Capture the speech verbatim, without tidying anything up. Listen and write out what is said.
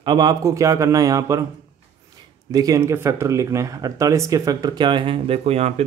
अब आपको क्या करना है, यहाँ पर देखिए इनके फैक्टर लिखने हैं। अड़तालीस के फैक्टर क्या हैं, देखो यहाँ पे।